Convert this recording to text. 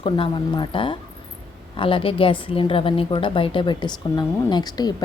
కున్నామన్నమాట. అలాగే gas cylinder అవన్నీ కూడా బయటే పెట్టేసుకున్నాము. నెక్స్ట్ ఈ